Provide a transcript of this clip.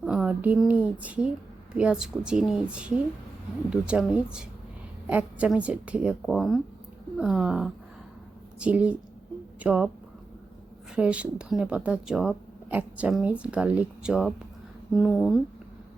ডিম নিয়েছি, পেঁয়াজ কুচি নিয়েছি 2 চামচ, 1 চামচের থেকে কম chilli chop, fresh ধনেপাতা চপ 1 চামচ, গার্লিক চপ, নুন।